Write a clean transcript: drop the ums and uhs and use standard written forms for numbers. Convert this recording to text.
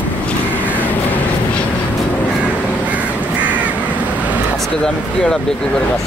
আজকে যে আমি কি একটা বেকুবের কাজ।